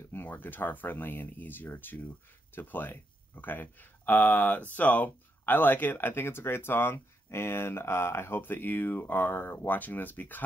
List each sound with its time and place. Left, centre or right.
0.1 s speech: left